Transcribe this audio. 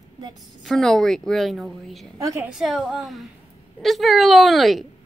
That's for really no reason. Okay, so, It's very lonely.